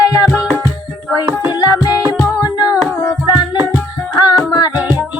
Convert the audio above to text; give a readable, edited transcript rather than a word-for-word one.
আমি কইছিলাম এই মন প্রাণ আমারে।